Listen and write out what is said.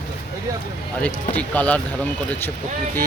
আরেকটি কালার ধারণ করেছে প্রকৃতি।